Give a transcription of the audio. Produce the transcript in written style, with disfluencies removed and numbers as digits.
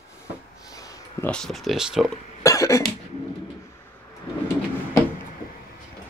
Last of this.